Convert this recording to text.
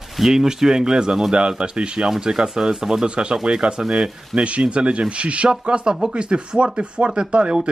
Ei nu știu engleză, nu de alta, știi? Și am încercat să vorbesc așa cu ei ca să ne și înțelegem. Și șapca asta văd că este foarte, foarte tare. Uite,